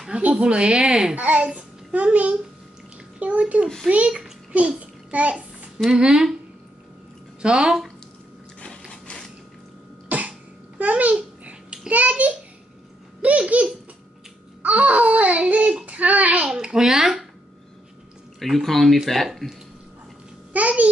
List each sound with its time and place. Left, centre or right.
0.2 s speech: right
0.5 s a woman's voice: right
1.1 s a child's voice: right
3.9 s speech: centre
4.5 s child singing: right
5.9 s speech: centre
7.4 s speech: centre
10.0 s cough: right
10.8 s babbling: right
11.9 s speech: right
16.4 s speech: centre
18.4 s speech: centre
20.5 s speech: right